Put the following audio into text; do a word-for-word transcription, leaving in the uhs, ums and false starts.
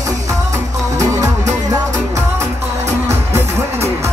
Yo, yo, yo, yo. Get ready.